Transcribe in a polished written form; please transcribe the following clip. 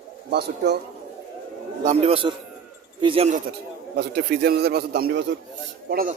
বাছুরটাও দামড়ি বাছুর, ফ্রিজিয়ান জাতের বাছুরটা, ফ্রিজিয়ান জাতের বাছুর, দামড়ি বাছুর। কটা?